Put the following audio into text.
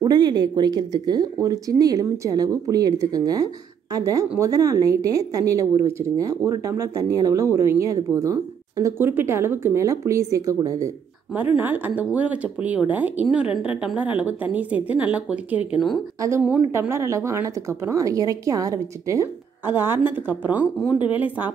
உடல் எடையை குறைக்கிறதுக்கு ஒரு சின்ன எலுமிச்சை அளவு புளி எடுத்துக்கோங்க. அதை முத நாள் நைட்டே தண்ணியில் ஊற வச்சுடுங்க. ஒரு டம்ளர் தண்ணி அளவில் ஊற வைங்க, அது போதும். அந்த குறிப்பிட்ட அளவுக்கு மேலே புளியை சேர்க்கக்கூடாது. மறுநாள் அந்த ஊற வச்ச புளியோட இன்னும் 2.5 டம்ளர் அளவு தண்ணி சேர்த்து நல்லா கொதிக்க வைக்கணும். அது 3 டம்ளர் அளவு ஆனதுக்கப்புறம் அதை இறக்கி ஆற வச்சுட்டு, அது ஆறுனதுக்கப்புறம் 3 வேளை.